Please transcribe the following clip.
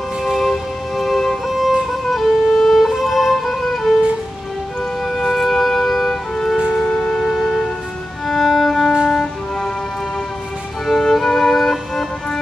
(no speech)